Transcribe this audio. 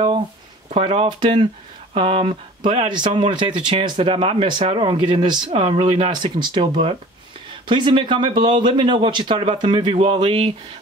Quite often. But I just don't want to take the chance that I might miss out on getting this really nice looking steelbook. Please leave me a comment below. Let me know what you thought about the movie WALL-E.